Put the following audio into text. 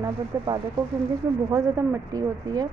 पड़ता है पालक को, क्योंकि इसमें बहुत ज़्यादा मिट्टी होती है।